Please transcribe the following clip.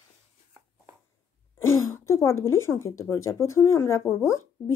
উক্ত পদগুলি সংক্ষিপ্ত পরিচয়। প্রথমে আমরা পড়ব।